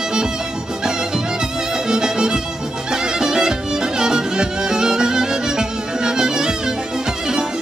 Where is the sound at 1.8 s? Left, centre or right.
Centre.